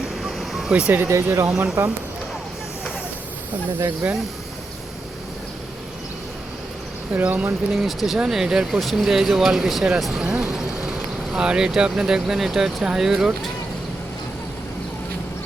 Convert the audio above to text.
ওই সাইডে এই যে রহমান পাম্প, আপনি দেখবেন রহমান ফিলিং স্টেশন, এটার পশ্চিম দিয়ে এই যে ওয়ালগেশের রাস্তা। হ্যাঁ, আর এটা আপনি দেখবেন এটা হচ্ছে হাইওয়ে রোড।